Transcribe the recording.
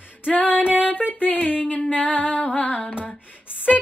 Done everything and now I'm sick.